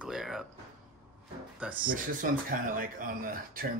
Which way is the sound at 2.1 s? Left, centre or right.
Right.